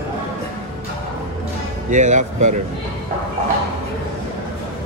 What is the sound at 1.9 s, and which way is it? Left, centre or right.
Speech, right.